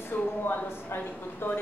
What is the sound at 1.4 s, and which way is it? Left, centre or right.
Speech, left.